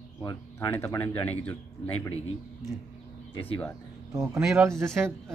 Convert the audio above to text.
और थाने तपाने में जाने की जरूरत नहीं पड़ेगी। जी। ऐसी बात है। तो कन्हैयालाल जी, जैसे